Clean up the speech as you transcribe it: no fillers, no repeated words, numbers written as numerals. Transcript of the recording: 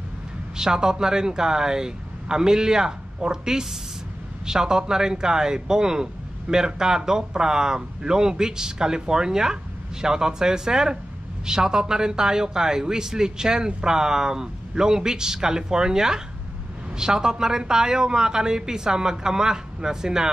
Shoutout na rin kay Amelia Ortiz. Shoutout na rin kay Bong Mercado from Long Beach, California. Shoutout sa'yo, sir. Shoutout na rin tayo kay Wesley Chen from Long Beach, California. Shoutout na rin tayo, mga kanoypi, sa mag-ama na sina